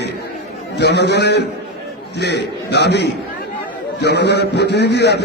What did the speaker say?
জনগণের যে দাবি, জনগণের প্রতিনিধিরা।